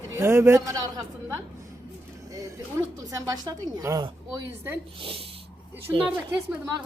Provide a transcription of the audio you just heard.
Evet. Kamera arkasından. Unuttum, sen başladın ya. Ha. O yüzden. Şunları da kesmedim.